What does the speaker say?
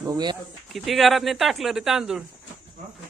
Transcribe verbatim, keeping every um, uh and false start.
बघूया किती घरात नाही टाकलं रे तांदूळ.